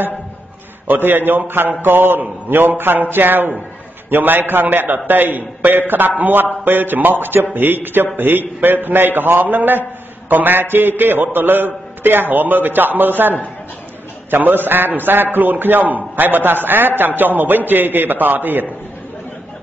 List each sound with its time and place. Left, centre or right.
0.8 s a man's voice: right